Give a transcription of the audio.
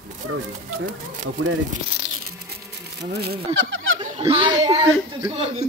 ಕುಡಿಯ.